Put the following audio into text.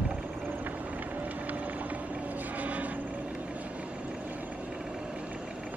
(no speech)